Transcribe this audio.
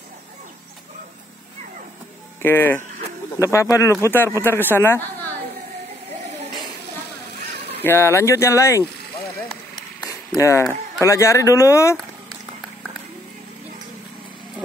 Oke. Ndak apa-apa dulu, putar, putar ke sana. Ya, lanjut yang lain. Ya, pelajari dulu.